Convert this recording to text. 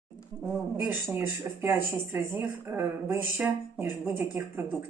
ну, більш ніж в 5-6 разів вища, ніж будь-яких продуктів.